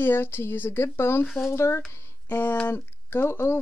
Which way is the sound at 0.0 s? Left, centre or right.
Left.